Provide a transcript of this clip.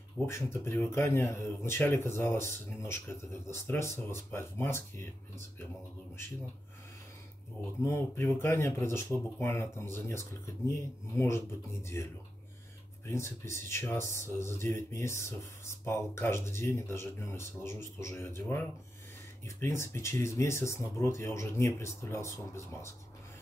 В общем-то, привыкание, вначале казалось немножко это как-то стрессово, спать в маске, в принципе, я молодой мужчина. Вот. Но привыкание произошло буквально там за несколько дней, может быть, неделю. В принципе, сейчас за 9 месяцев спал каждый день, и даже днем, если ложусь, тоже ее одеваю. И, в принципе, через месяц, наоборот, я уже не представлял сон без маски.